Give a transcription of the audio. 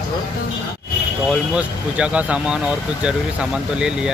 तो ऑलमोस्ट पूजा का सामान और कुछ ज़रूरी सामान तो ले लिया।